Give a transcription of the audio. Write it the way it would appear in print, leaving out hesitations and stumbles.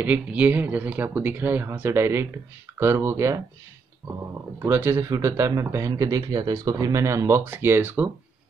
Direct ये है, जैसे कि आपको दिख रहा है, यहाँ से डायरेक्ट कर्व हो गया और पूरा अच्छे से फिट होता है। मैं पहन के देख लिया था इसको, फिर मैंने अनबॉक्स किया इसको।